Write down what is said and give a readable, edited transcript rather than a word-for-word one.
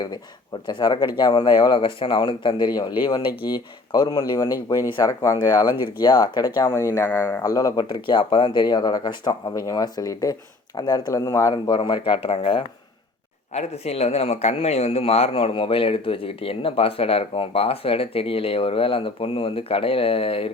ஒருத்தன் சரக்கு அடிக்காமல் இருந்தால் எவ்வளோ கஷ்டம்னு அவனுக்கு தான் தெரியும். லீவ் அன்னைக்கு, கவர்மெண்ட் லீவ் அன்னைக்கு போய் நீ சரக்கு வாங்க அலைஞ்சிருக்கியா, கிடைக்காம நீ நாங்கள் அல்லோலப்பட்டிருக்கியா, அப்போ தான் தெரியும் அதோட கஷ்டம் அப்படிங்கிற மாதிரி சொல்லிட்டு அந்த இடத்துல இருந்து மாறன் போகிற மாதிரி காட்டுறாங்க. அடுத்த சீனில் வந்து நம்ம கண்மணி வந்து மாறனோட மொபைல் எடுத்து வச்சுக்கிட்டு என்ன பாஸ்வேர்டாக இருக்கும், பாஸ்வேர்டே தெரியலையே, ஒருவேளை அந்த பொண்ணு வந்து கடையில்.